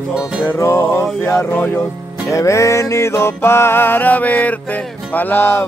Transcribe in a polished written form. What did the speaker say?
Cerros y arroyos, he venido para verte, palabra.